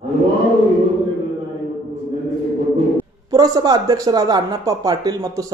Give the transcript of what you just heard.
ಹಲವಾರು ಯೋಜನೆಗಳನ್ನ ಇವತ್ತು ಜನರಿಗೆ ಕೊಟ್ಟು. ಪುರಸಭಾ ಅಧ್ಯಕ್ಷರಾದ ಅಣ್ಣಪ್ಪ ಪಾಟೀಲ್ ಮತ್ತು.